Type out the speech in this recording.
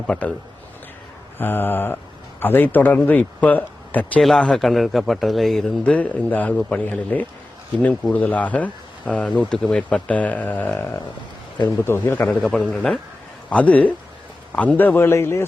பட்டது. அதைத் தொடர்ந்து இப்போ தற்செயலாக கண்டெடுக்கப்பட்டதில் இருந்து இந்த அகழ்வு பணிகளிலே இன்னும் கூடுதலாக 100க்கும் மேற்பட்ட எலும்பு தொகுதிகள் கண்டெடுக்கப்படுகின்றன. அது அந்த வேளையிலே.